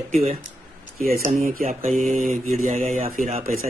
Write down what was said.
है कि ऐसा नहीं है कि आपका ये गिर जाएगा या फिर आप ऐसा।